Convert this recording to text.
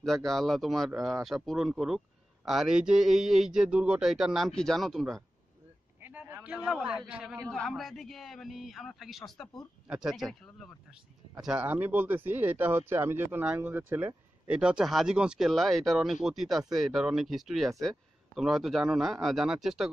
যাক, আল্লাহ তোমার আশা পূরণ করুক। আর এই যে এই যে দুর্গটা, এটার নাম কি জানো তোমরা? এটা কেল্লা বলে এক হিসাবে, কিন্তু আমরা এদিকে মানে আমরা থাকি সস্তাপুর। আচ্ছা আচ্ছা, এখানে খেলাধুলা করতে আসছি। আচ্ছা, আমি বলতেছি এটা হচ্ছে, আমি যেহেতু নারায়ণগঞ্জের ছেলে, এটা হচ্ছে হাজীগঞ্জ কেল্লা। এটার অনেক অতীত আছে, এটার অনেক হিস্টোরি আছে, তোমরা হয়তো জানো না, জানার চেষ্টা।